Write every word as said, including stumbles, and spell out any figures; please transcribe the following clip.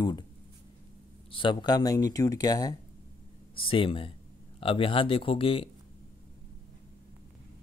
सबका मैग्नीट्यूड क्या है, सेम है। अब यहाँ देखोगे।